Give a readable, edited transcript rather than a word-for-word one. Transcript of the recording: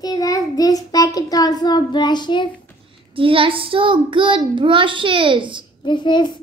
See, there's this packet also of brushes. These are so good brushes. This is.